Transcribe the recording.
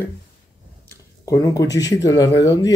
Con un cuchillito la redondeé.